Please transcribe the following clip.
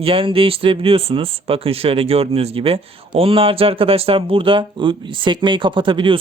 Yerini değiştirebiliyorsunuz. Bakın şöyle gördüğünüz gibi. Onun harici arkadaşlar, burada sekmeyi kapatabiliyorsunuz.